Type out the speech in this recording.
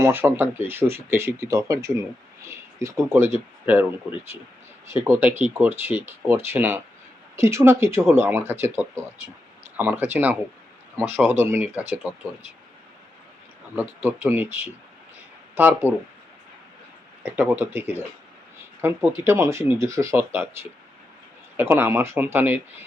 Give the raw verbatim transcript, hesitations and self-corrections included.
আমার সন্তানকে সুশিক্ষায় শিক্ষিত হওয়ার জন্য স্কুল কলেজে প্রেরণ করেছি। সে কোথায় কী করছে, কী করছে না, কিছু না কিছু হলেও আমার কাছে তথ্য আছে। আমার কাছে না হোক, আমার সহধর্মিণীর কাছে তথ্য আছে। আমরা তো তথ্য নিচ্ছি। তারপরও একটা কথা থেকে যায়, কারণ প্রতিটা মানুষের নিজস্ব সত্তা আছে। এখন আমার সন্তানের।